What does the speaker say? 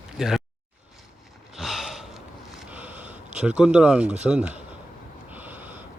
절권도라는 것은